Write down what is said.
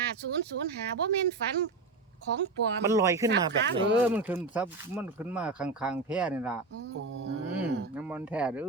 5005บ่แม่นฝันของปลอม มันลอยขึ้นมาแบบไหน เออ มันขึ้นซับมันขึ้นมาข้างๆแพนี่ล่ะ อ๋อ ยังมันแท้เด้อ